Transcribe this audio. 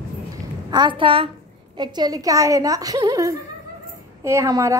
आस्था, actually क्या है ना, ये हमारा।